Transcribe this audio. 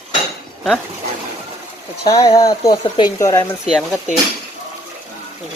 ฮะ ใช่ถ้าตัวสปริงตัวอะไรมันเสียมันก็ติด